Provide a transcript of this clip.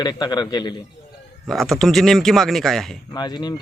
एक तक्रार केलेली. आता तुमची नेमकी मागणी काय आहे? माझी नेमकी.